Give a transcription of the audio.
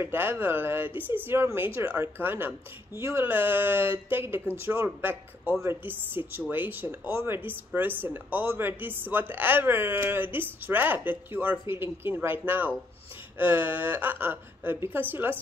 Devil, this is your major arcana. You will take the control back over this situation, over this person, over this whatever, this trap that you are feeling in right now. Because you lost.